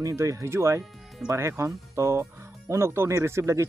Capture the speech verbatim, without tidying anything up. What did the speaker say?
उनी दोय हिजुआय बारहे खन तो उन अक्तो उनी रिसीव लगी।